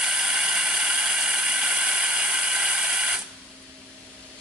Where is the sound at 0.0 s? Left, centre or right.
Centre.